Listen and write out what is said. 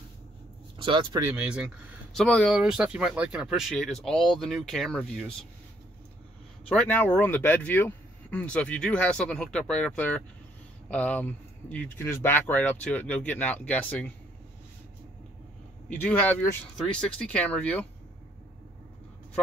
So that's pretty amazing. Some of the other stuff you might like and appreciate is all the new camera views. So right now we're on the bed view. So if you do have something hooked up right up there, you can just back right up to it, no getting out and guessing. You do have your 360 camera view.